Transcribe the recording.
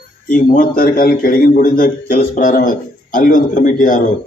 ಈಗ 30 ತಾರೀಕು ಅಲ್ಲಿ ಕೆಳಗಿನ ಗುಡಿಯಿಂದ ಕೆಲಸ ಪ್ರಾರಂಭ ಆಯ್ತು. ಅಲ್ಲಿ ಒಂದು ಕಮಿಟಿ ಯಾರು.